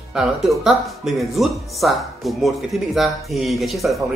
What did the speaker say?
Là nó tự động tắt, mình phải rút sạc của một cái thiết bị ra thì cái chiếc sạc dự phòng.